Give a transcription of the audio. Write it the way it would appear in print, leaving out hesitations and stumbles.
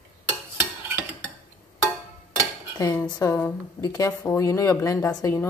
Then so be careful, you know your blender, so you know.